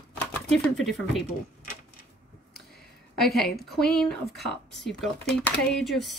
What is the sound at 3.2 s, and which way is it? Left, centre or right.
Speech, centre.